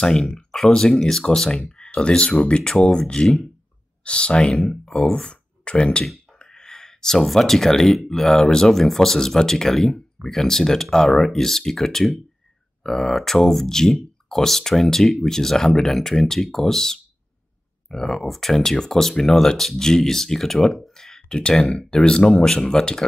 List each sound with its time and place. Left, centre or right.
0.5 s speech: centre
6.4 s a sound: centre
7.2 s speech: centre